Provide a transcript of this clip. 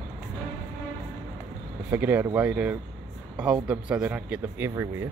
I figured out a way to hold them so they don't get them everywhere.